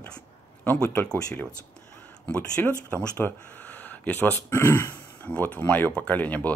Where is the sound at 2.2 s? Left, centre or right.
Centre.